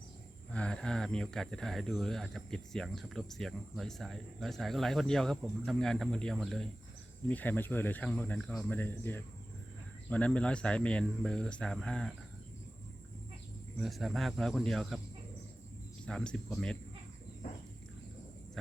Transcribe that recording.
ถ้ามีโอกาสจะถ่ายให้ดูหรืออาจจะปิดเสียงครับลบเสียงร้อยสายร้อยสายก็ไลฟ์คนเดียวครับผมทำงานทำคนเดียวหมดเลย ไม่มีใครมาช่วยเลยช่างพวกนั้นก็ไม่ได้เรียก วันนั้นเป็นร้อยสายเมนเบอร์35เบอร์35ร้อยคนเดียวครับ30กว่าเมตร